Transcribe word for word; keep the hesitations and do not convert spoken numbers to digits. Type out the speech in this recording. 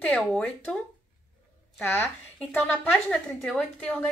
E oito, tá? Então, na página trinta e oito tem